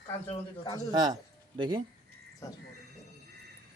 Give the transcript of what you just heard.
হ্যাঁ, দেখি।